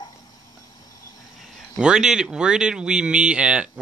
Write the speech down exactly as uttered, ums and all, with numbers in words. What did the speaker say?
Where did where did we meet at?